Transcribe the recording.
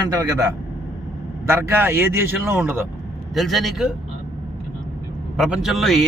అంటారు కదా, దర్గా ఏ దేశంలో ఉండదు తెలుసా నీకు? ప్రపంచంలో.